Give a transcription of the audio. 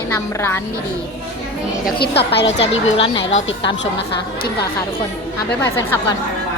นำร้านดีๆ เดี๋ยวคลิปต่อไปเราจะรีวิวร้านไหนเราติดตามชมนะคะ กินก่อนค่ะทุกคนอ่ะบ๊ายบายแฟนคลับก่อน